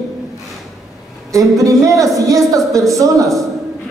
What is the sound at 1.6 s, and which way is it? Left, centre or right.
Speech, right.